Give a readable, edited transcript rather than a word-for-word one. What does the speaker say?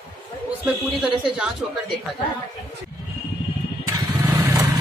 उसमें पूरी तरह से जांच होकर देखा जाएगा।